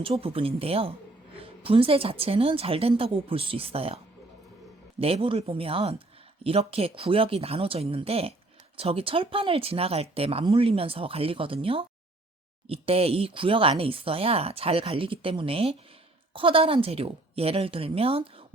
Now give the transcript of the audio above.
건조 부분인데요. 분쇄 자체는 잘 된다고 볼 수 있어요. 내부를 보면 이렇게 구역이 나눠져 있는데 저기 철판을 지나갈 때 맞물리면서 갈리거든요. 이때 이 구역 안에 있어야 잘 갈리기 때문에 커다란 재료, 예를 들면